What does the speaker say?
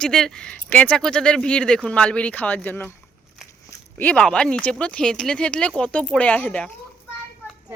কেঁচা কোচাদের ভিড় দেখুন মালবেরি খাওয়ার জন্য। এ বাবা, নিচে পুরো থেতলে থেতলে কত পড়ে আছে দেখ।